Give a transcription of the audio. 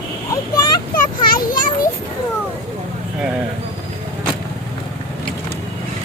এটা একটা ভাইয়া স্কুল। হ্যাঁ।